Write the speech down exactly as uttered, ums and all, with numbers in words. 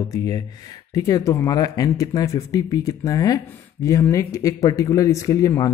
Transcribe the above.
होती है, ठीक है। तो हमारा एन कितना है फिफ्टी, पी कितना है, ये हमने एक, एक पर्टिकुलर इसके लिए मान।